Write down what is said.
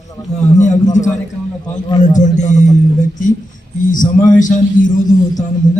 అన్ని అభివృద్ధి కార్యక్రమంలో పాల్గొన్నటువంటి వ్యక్తి. ఈ సమావేశానికి ఈరోజు తాను ముందు.